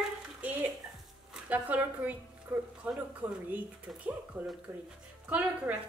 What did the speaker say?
E la Color Correct, che è Color Correct? Color.